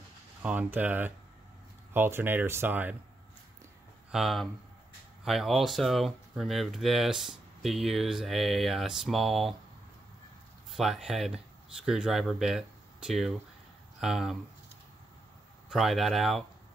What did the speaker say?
on the alternator side. I also removed this to use a small flathead screwdriver bit to pry that out.